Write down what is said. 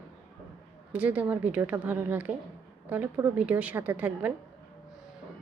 যদি আমার ভিডিওটা ভালো লাগে তাহলে পুরো ভিডিওর সাথে থাকবেন।